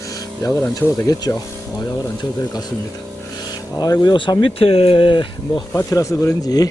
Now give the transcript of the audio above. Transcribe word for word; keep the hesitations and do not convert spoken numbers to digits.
약을 안 쳐도 되겠죠. 어, 약을 안 쳐도 될 것 같습니다. 아이고, 요 산 밑에 뭐 밭이라서 그런지.